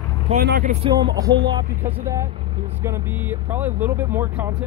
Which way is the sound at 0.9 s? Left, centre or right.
Centre.